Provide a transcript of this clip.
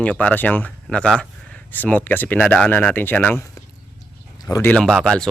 Nyo, para siyang naka smooth kasi pinadaanan natin siya ng rodilang bakal. So